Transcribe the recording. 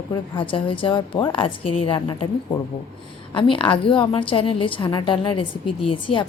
করে ভাজা হয়ে যাওয়ার পর আজকের এই রান্নাটা আমি করব। আমি আগেও আমার চ্যানেলে ছানার ডালনার রেসিপি দিয়েছি।